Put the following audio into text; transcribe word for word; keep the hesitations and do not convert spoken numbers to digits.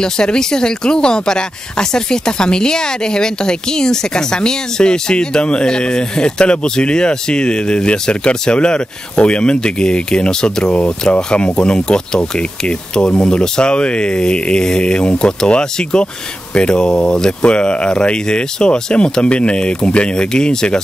Los servicios del club como para hacer fiestas familiares, eventos de quince, casamientos. Sí, sí, tam, eh, está la posibilidad, sí, de, de, de acercarse a hablar. Obviamente que, que nosotros trabajamos con un costo que, que todo el mundo lo sabe, eh, es un costo básico, pero después a, a raíz de eso hacemos también eh, cumpleaños de quince, casamientos.